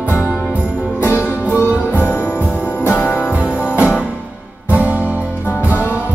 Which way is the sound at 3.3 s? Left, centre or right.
Right.